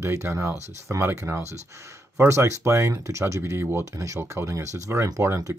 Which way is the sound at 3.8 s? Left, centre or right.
Right.